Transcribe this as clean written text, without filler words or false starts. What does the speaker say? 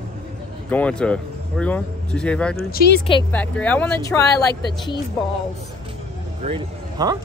Going to, where are you going? Cheesecake Factory? Cheesecake Factory. I want to try the cheese balls. Great. Huh?